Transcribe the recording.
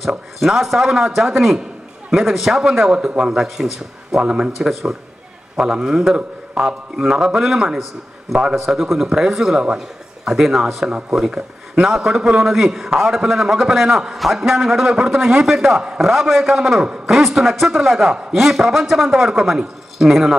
నా సావు నా జాతిని మీదకి శాపం తేవద్దు, వాళ్ళని రక్షించు, వాళ్ళని మంచిగా చూడు. వాళ్ళందరూ ఆ నరబలులు మానేసి బాగా చదువుకుని ప్రయోజకులు అవ్వాలి. అదే నా ఆశ, నా కోరిక. నా కడుపులోనది ఆడపిల్లైన మగపిల్లైన అజ్ఞానం గడులో పుడుతున్న ఈ బిడ్డ రాబోయే కాలంలో క్రీస్తు నక్షత్రలాగా ఈ ప్రపంచమంతా వాడుకోమని నేను నా